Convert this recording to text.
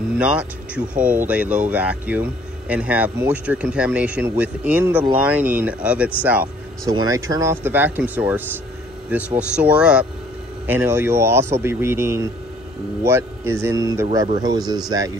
Not to hold a low vacuum and have moisture contamination within the lining of itself. So when I turn off the vacuum source, this will soar up, and you'll also be reading what is in the rubber hoses that you